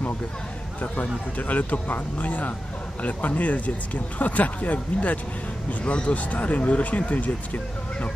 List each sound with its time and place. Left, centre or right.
1.5 s speech: left